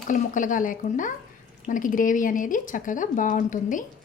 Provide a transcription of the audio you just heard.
ముక్కలు ముక్కలుగా లేకుండా మనకి గ్రేవీ అనేది చక్కగా బాగుంటుంది.